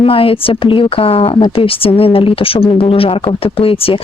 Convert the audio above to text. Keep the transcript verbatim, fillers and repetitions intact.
Мається плівка на півстіни на літо, щоб не було жарко в теплиці.